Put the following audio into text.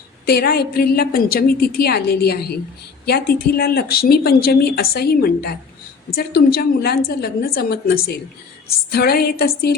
13 एप्रिलला पंचमी तिथी आलेली आहे. या तिथीला लक्ष्मी पंचमी असंही म्हणतात. जर तुमच्या मुलांचं लग्न जमत नसेल, स्थळं येत असतील.